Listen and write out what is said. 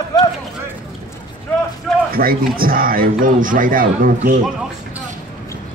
Grimy tie, it rolls right out, no good.